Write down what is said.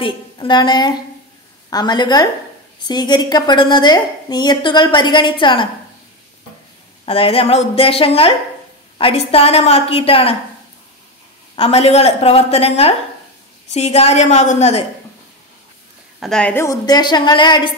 എന്താണ്? അമലുകൾ സ്വീകരിക്കപ്പെടുന്നത് നിയ്യത്തുകൾ പരിഗണിച്ചാണ്. അതായത് നമ്മളെ ഉദ്ദേശങ്ങൾ അടിസ്ഥാനമാക്കിയിട്ടാണ് അമലുകൾ, പ്രവർത്തനങ്ങൾ സ്വീകാര്യമാകുന്നത്. അതായത് ഉദ്ദേശങ്ങളെ.